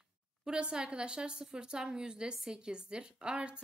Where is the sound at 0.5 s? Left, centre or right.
Centre.